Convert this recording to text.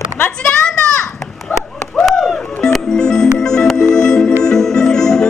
町田アンナ。